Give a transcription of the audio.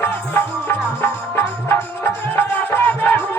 Behula.